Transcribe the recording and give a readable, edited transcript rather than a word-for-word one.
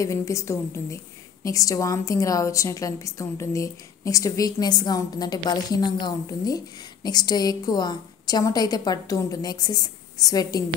వినిపిస్తూ ఉంటుంది. Next vomiting రావచ్చినట్లు అనిపిస్తూ ఉంటుంది. నెక్స్ట్ వీక్నెస్గా ఉంటుంది, అంటే బలహీనంగా ఉంటుంది. నెక్స్ట్ ఎక్కువ చెమట అయితే పడుతూ ఉంటుంది, ఎక్సెస్ స్వెట్టింగ్.